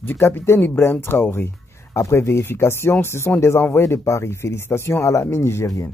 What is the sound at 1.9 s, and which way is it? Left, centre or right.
Speech, left.